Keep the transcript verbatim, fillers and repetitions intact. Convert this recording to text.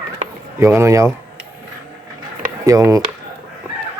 Yung ano niya, oh. Yung.